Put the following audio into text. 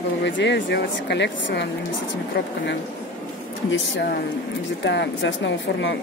Голову идея сделать коллекцию именно с этими пробками. Здесь взята за основу форма.